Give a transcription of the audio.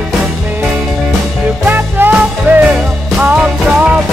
For me. You got yourself all.